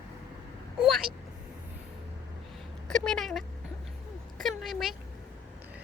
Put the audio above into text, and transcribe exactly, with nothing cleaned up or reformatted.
ว้าย ขึ้นไม่ได้นะ ขึ้นได้ไหม